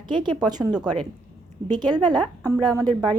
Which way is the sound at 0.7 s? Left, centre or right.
Centre.